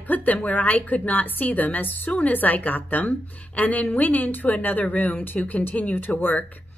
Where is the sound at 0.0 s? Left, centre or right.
Left.